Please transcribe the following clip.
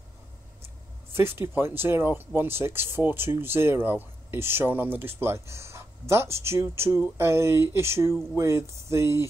50.016420 is shown on the display. That's due to a issue with the